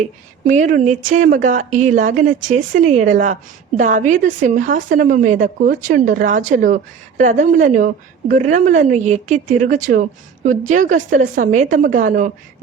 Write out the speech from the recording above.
మీరు నిశ్చయముగా ఈలాగన చేసిన యెడల దావీదు సింహాసనము మీద కూర్చుండు రాజులు రథములను గుర్రములను ఎక్కి తిరుగుచు ఉద్యోగస్తుల సమేతముగాను.